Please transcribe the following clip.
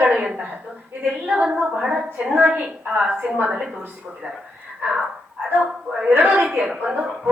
ಎಂತಹದ್ದು, ಇದೆಲ್ಲವನ್ನು ಬಹಳ ಚೆನ್ನಾಗಿ ಆ ಸಿನಿಮಾದಲ್ಲಿ ತೋರಿಸಿಕೊಟ್ಟಿದ್ದಾರೆ. ಅದು ಎರಡು ರೀತಿಯಲ್ಲೂ ಒಂದು.